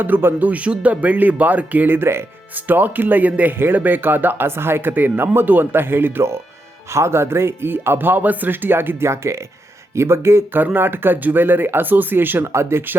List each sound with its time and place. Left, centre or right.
0.0 s speech: right
0.4 s speech: right
2.0 s speech: right
2.6 s speech: right
4.4 s speech: right
6.9 s speech: right
9.0 s speech: right
10.8 s speech: right
12.5 s speech: right